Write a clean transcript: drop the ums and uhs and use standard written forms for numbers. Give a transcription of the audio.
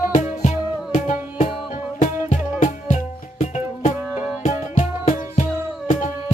সনে ও বন্ধু, তোমারই।